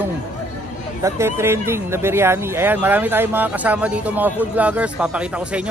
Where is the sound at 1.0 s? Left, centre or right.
Centre.